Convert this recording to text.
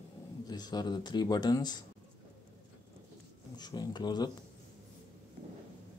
These are the three buttons. I'm showing close up.